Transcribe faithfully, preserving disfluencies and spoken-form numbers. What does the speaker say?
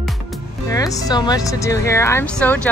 There is so much to do here. I'm so jealous.